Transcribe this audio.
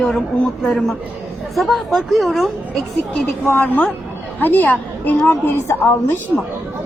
Umutlarımı. Sabah bakıyorum eksik gedik var mı? Hani ya İlham perisi almış mı?